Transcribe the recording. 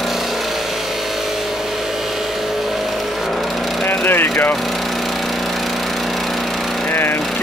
And there you go. And